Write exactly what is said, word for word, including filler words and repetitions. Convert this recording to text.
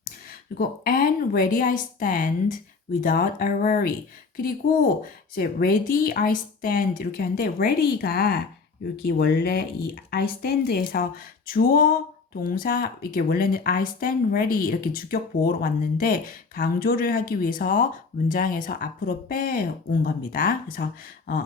그리고 and ready I stand without a worry. 그리고 이제 ready I stand 이렇게 하는데 ready가 여기 원래 이 I stand에서 주어 동사 이게 원래는 I stand ready 이렇게 주격 보어로 왔는데 강조를 하기 위해서 문장에서 앞으로 빼온 겁니다. 그래서 어,